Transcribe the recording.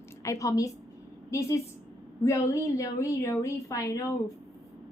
I promise this is really really really final.